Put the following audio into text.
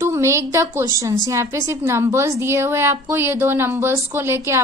To make the questions. यहाँ पे सिर्फ नंबर्स दिए हुए हैं आपको, ये दो नंबर्स को लेके।